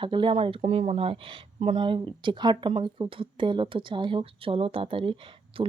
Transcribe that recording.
থাকলে আমার এরকমই মনে হয় যে ঘাটটা আমাকে কেউ ধরতে এলো। তো যাই হোক, চলো তাড়াতাড়ি।